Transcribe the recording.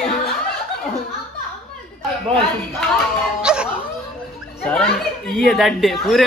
Sharan ಈಯೆ ದಡ್ಡೆ ಪೂರೆ.